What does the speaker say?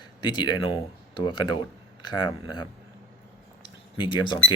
ดิจิไดโนตัวกระโดดข้ามนะครับ มีเกม 2 เก